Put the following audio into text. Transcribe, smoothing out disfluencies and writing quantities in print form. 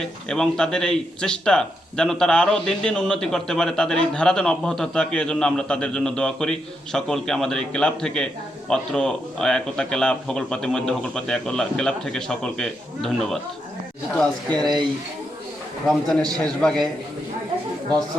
এবং তাদের এই চেষ্টা যেন তারা আরও দিন দিন উন্নতি করতে পারে, তাদের এই ধারা যেন অব্যাহত থাকে, এজন্য আমরা তাদের জন্য দোয়া করি। সকলকে আমাদের এই ক্লাব থেকে, অত্র একতা ক্লাব হোগলপাতি মধ্য হোগলপাতি একতা ক্লাব থেকে সকলকে ধন্যবাদ। যেহেতু আজকের এই রমজানের শেষ ভাগে বছর।